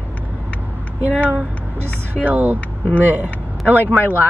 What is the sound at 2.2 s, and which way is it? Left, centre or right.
Speech, right.